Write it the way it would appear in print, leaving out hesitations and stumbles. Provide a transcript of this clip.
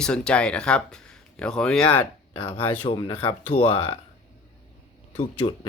สนใจนะครับ เดี๋ยวขออนุญาตพาชมนะครับ ทั่ว ทุกจุด